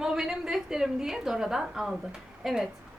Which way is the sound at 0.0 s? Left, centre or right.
Centre.